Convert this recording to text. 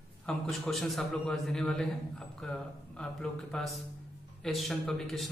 हम कुछ क्वेश्चंस आप लोग को आज देने वाले हैं। आप लोग के पास एस चंद पब्लिकेशन।